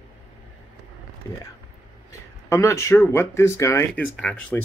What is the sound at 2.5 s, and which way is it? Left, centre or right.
Speech, centre.